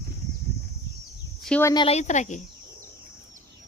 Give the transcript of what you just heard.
शिवण्याला इचरा की.